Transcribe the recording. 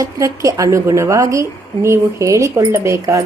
ನಕ್ಷತ್ರಕ್ಕೆ ಅನುಗುಣವಾಗಿ ನೀವು ಹೇಳಿಕೊಳ್ಳಬೇಕಾದ.